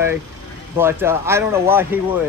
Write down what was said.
But I don't know why he would.